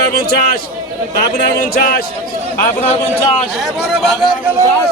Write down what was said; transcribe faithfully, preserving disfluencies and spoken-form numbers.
পঞ্চাশ, আপনার পঞ্চাশ, আপনার পঞ্চাশ।